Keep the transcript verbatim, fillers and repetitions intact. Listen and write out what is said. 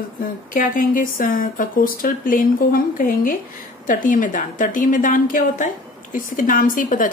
क्या कहेंगे? Coastal plain को हम कहेंगे तटीय मैदान। तटीय मैदान क्या होता है, इसके नाम से ही पता।